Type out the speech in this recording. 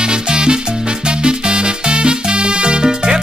(no speech)